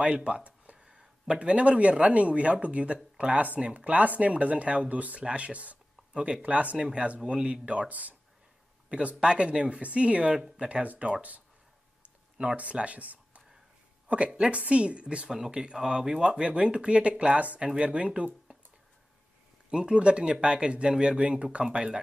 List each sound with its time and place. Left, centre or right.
0.0 s speech: right
8.8 s speech: right
10.3 s speech: centre
10.7 s speech: right
19.7 s speech: centre